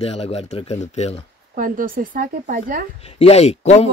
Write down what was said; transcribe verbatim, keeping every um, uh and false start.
Dela agora trocando pelo. Cuando se saque para allá. E aí, como